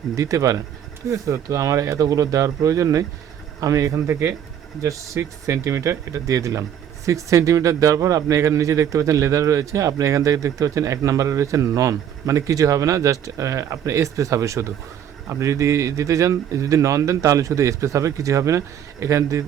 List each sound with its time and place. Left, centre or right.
0.2 s speech: right